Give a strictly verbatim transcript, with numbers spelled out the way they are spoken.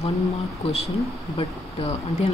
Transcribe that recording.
One mark question, but అంటే.